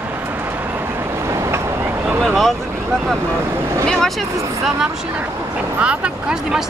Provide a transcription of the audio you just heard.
Мен азыр кылган. Мен вообще сизди за нарушение токтотком. А так каждый машина.